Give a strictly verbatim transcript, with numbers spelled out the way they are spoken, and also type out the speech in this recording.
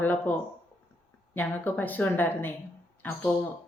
ഉള്ളപ്പോൾ ഞങ്ങൾക്ക് പശു ഉണ്ടായിരുന്നേ. അപ്പോൾ.